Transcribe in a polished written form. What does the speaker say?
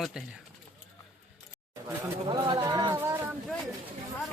ઉતાર્યા.